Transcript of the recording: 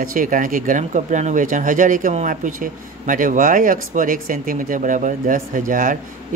છે, કારણ કે ગરમ કપડાનું વેચાણ 1000 એકમોમાં આપ્યું છે. માટે વાય અક્ષ પર 1 સેન્ટીમીટર બરાબર 10,000.